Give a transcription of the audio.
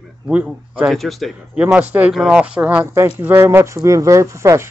I'll get your statement. Get my statement, okay. Officer Hunt. Thank you very much for being very professional.